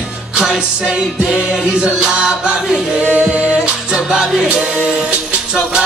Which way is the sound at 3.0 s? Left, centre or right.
Right.